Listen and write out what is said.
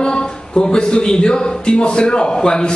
Con questo video ti mostrerò quali